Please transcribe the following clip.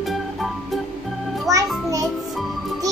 What's next?